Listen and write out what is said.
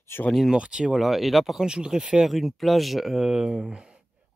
Sur un lit de mortier, voilà. Et là, par contre, je voudrais faire une plage.